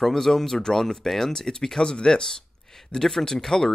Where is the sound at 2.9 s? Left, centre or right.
Centre.